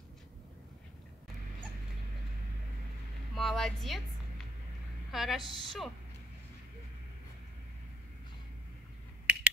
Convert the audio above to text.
Молодец. Хорошо.